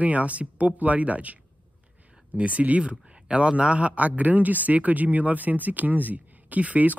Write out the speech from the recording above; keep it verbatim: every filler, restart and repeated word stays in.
Ganhasse popularidade. Nesse livro, ela narra a Grande Seca de mil novecentos e quinze, que fez